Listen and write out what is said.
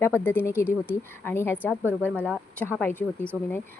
पद्धतीने केली होती आणि ह्याच्याचबरोबर मला चहा पाहिजे होती. सो मी.